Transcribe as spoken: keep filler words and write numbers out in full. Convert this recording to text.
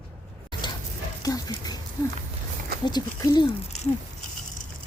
Gel bebeğim. Ha. Hadi bakalım. Hı.